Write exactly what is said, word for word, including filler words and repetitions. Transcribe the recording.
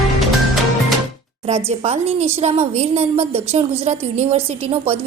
રાજ્યપાલની નિશ્રામાં વીર નર્મદ દક્ષિણ ગુજરાત યુનિવર્સિટીનો પદવી.